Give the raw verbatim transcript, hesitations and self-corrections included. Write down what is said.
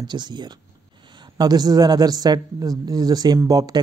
Here. Now this is another set, is the same Bobtech.